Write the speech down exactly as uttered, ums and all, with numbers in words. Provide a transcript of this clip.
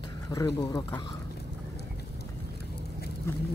Рыбу в руках.